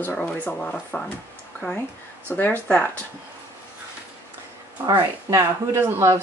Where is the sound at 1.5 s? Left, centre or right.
Left.